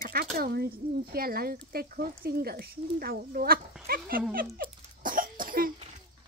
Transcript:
Cá tôm chia lại cái khúc xin gỡ xin đầu đua.